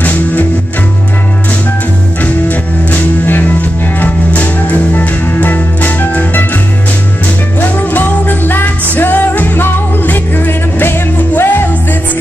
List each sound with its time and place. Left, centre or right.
0.0 s music: left
2.4 s music: left
7.7 s music: left